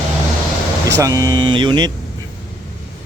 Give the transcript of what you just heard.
Isang unit.